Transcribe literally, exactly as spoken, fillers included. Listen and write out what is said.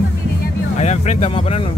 Allá enfrente vamos a ponernos.